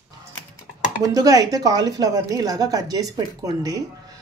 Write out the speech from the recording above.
ముందుగా అయితే కాలీఫ్లవర్ని ఇలాగా కట్ చేసి పెట్టుకోండి.